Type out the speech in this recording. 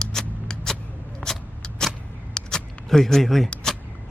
เฮ้ยเฮ้ยเฮ้ย